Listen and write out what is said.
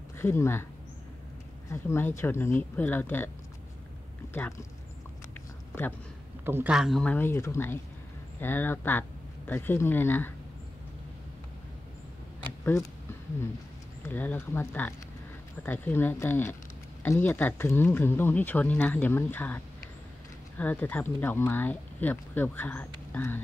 ขึ้นมา ให้ชนตรงนี้เพื่อเราจะ จับ ตรงกลางของมันว่าอยู่ตรงไหน แล้วเราตัดครึ่งนี้เลยนะ ตัดปุ๊บ เสร็จแล้วเราก็มาตัด พอตัดครึ่งแล้วแต่อันนี้อย่าตัดถึงตรงที่ชนนี่นะเดี๋ยวมันขาด ถ้าเราจะทำเป็นดอกไม้เกือบขาด